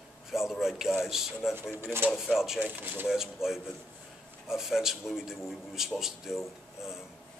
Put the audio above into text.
Fouled the right guys. And we didn't want to foul Jenkins the last play, but offensively we did what we were supposed to do.